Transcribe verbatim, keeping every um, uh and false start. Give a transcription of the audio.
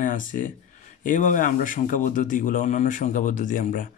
আছে। এইভাবে আমরা সংখ্যা পদ্ধতিগুলো, অন্যান্য সংখ্যা পদ্ধতি আমরা।